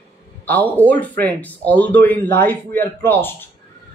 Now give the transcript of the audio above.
Our old friends, although in life we are crossed.